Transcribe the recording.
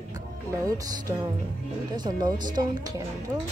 Lodestone. Ooh, there's a lodestone candle.